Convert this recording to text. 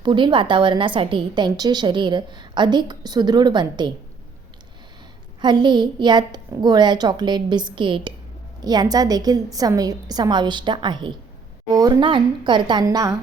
पुढील वातावरणासाठी त्यांचे शरीर अधिक सुदृढ बनते. हल्ली यात गोळ्या, चॉकलेट, बिस्किट यांचा देखील समाविष्ट आहे. बोरन्हाण करताना.